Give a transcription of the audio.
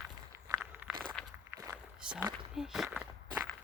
Is ook nicht.